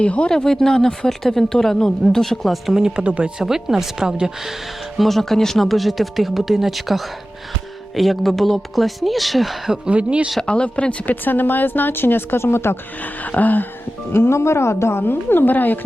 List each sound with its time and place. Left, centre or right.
0.0 s speech: left
0.3 s speech: centre
3.0 s speech: right
3.4 s speech: centre
4.9 s speech: centre
9.9 s speech: right
10.4 s speech: left
11.0 s speech: left
13.0 s music: left
14.1 s speech: left